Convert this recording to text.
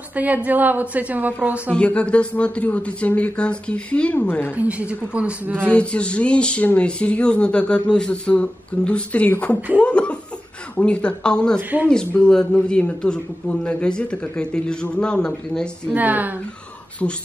Обстоят дела вот с этим вопросом. Я когда смотрю вот эти американские фильмы, Как они все эти купоны собирают. Где эти женщины серьезно так относятся к индустрии купонов, у них-то, а у нас, помнишь, было одно время тоже купонная газета какая-то или журнал нам приносили. Да. Слушайте,